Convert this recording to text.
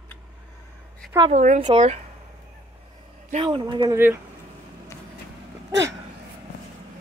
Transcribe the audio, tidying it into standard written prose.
It's a proper room tour. Now what am I gonna do?